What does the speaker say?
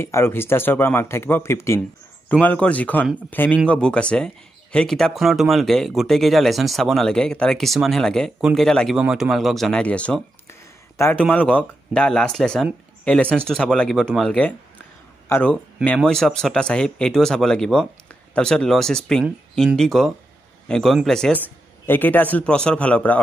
আৰু ভিষ্টাছৰ পৰা মাৰ্ক থাকিব 15। তোমালোকৰ যিখন ফ্লেমিংগ বুক আছে, সেই কিতাপখনৰ তোমালোকে গোটেইকেইটা লেচন চাব নালাগে, তাৰে কিছুমানহে লাগে। কোনকেইটা লাগিব মই তোমালোকক জনাই দি আছোঁ। তাৰ তোমালোকক the last lesson, এই লেচনছটো চাব লাগিব তোমালোকে, আৰু মেমৰিজ অফ ছোটা চাহিব, এইটোও চাব লাগিব। তাৰপিছত Lost Spring, Indigo, Going Places, এইকেইটা আছিল প্ৰছৰ ফালৰ পৰা।